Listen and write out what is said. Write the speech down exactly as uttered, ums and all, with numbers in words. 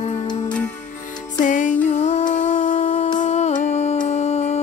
Senhor.